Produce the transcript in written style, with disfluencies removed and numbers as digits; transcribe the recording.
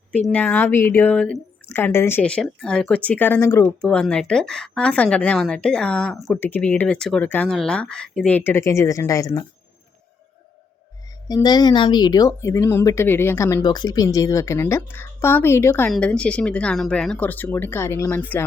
പിന്നെ ആ വീഡിയോ കണ്ടതിന് ശേഷം കൊച്ചിക്കാർ എന്ന ഗ്രൂപ്പ് വന്നിട്ട്, ആ സംഘടന വന്നിട്ട് ആ കുട്ടിക്ക് വീട് വെച്ച് കൊടുക്കാമെന്നുള്ള ഇത് ഏറ്റെടുക്കുകയും ചെയ്തിട്ടുണ്ടായിരുന്നു. എന്തായാലും ഞാൻ ആ വീഡിയോ, ഇതിന് മുമ്പിട്ട വീഡിയോ ഞാൻ കമൻറ്റ് ബോക്സിൽ പിൻ ചെയ്ത് വെക്കുന്നുണ്ട്. അപ്പോൾ ആ വീഡിയോ കണ്ടതിന് ശേഷം ഇത് കാണുമ്പോഴാണ് കുറച്ചും കൂടി കാര്യങ്ങൾ മനസ്സിലാവുന്നത്.